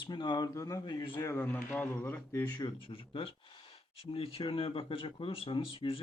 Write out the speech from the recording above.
Cismin ağırlığına ve yüzey alanına bağlı olarak değişiyordu çocuklar. Şimdi iki örneğe bakacak olursanız yüzey